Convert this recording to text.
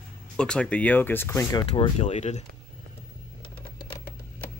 Looks like the yoke is quinquetorquelated.